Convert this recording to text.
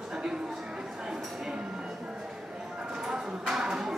してあげることしかできないので、あとはその母の。